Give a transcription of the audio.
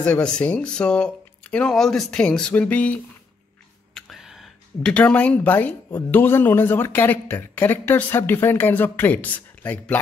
As I was saying, so all these things will be determined by, those are known as our character. Characters have different kinds of traits like